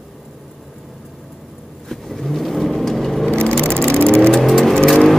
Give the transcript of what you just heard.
(no speech)